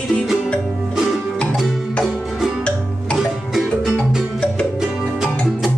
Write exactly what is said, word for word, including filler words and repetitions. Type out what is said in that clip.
(no speech)